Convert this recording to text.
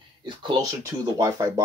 It's closer to the Wi-Fi box.